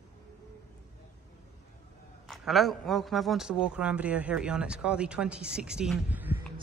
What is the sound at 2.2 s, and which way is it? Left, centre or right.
A man's voice, centre.